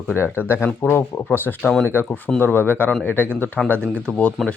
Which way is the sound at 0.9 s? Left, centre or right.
Left.